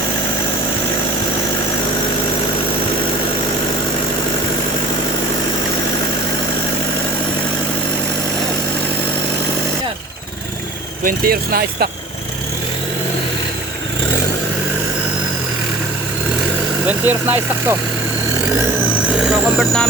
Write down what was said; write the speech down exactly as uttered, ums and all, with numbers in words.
Yan. twenty years na stock. twenty years na stock to. So convert namin.